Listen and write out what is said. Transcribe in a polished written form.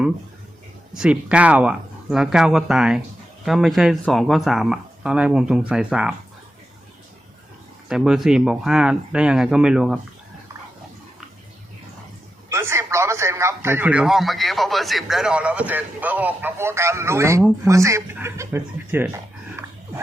10 9อ่ะ แล้ว9ก็ตาย ก็ไม่ใช่2ก็3อ่ะ ตอนแรกผมสงสัย3แต่เบอร์4บอก5ได้ยังไงก็ไม่รู้ครับ เบอร์10 100%ครับถ้าอยู่ในห้องเมื่อกี้เพราะเบอร์10แน่นอน100%เบอร์6เราพวกกันลุยเบอร์10 เบอร์10เฉย